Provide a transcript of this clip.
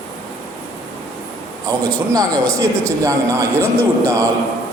அவங்க சொன்னாங்க, வசியத்து செஞ்சாங்க, நான் இறந்து விட்டால்